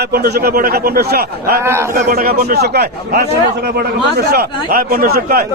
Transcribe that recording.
1500 কয়, বড় টাকা 1500, 1500 কয়, বড় টাকা 1500 কয়, 1500 কয়, বড় টাকা 1500, 1500 কয়।